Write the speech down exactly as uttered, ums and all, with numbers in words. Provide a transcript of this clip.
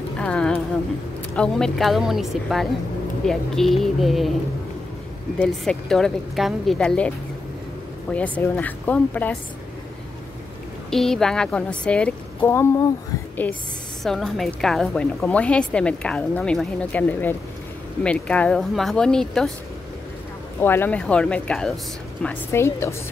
A, a un mercado municipal de aquí, de, del sector de Can Vidalet. Voy a hacer unas compras y van a conocer cómo es, son los mercados. Bueno, cómo es este mercado, ¿no? Me imagino que han de ver mercados más bonitos o a lo mejor mercados más feitos.